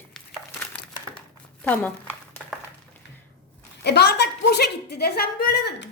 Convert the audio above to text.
Tamam. E bardak boşa gitti desem böyle de.